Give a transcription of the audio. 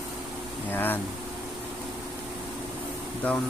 Ayan. Down.